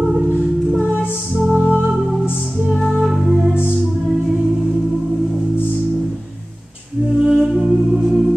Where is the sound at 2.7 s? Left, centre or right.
Centre.